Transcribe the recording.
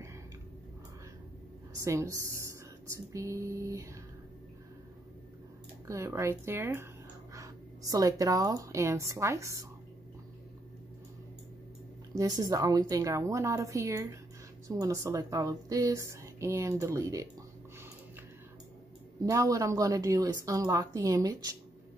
Seems to be good right there. Select it all and slice. This is the only thing I want out of here. So I'm going to select all of this and delete it. Now what I'm going to do is unlock the image.